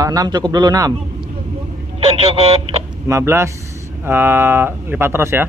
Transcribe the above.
6 cukup dulu 6. Dan cukup. 15 lipat terus ya.